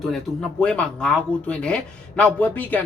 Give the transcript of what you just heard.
သွင်းတယ်။သူနှစ်ပွဲမှာ5ဂိုးသွင်းတယ်။နောက်ပွဲပြီးကန်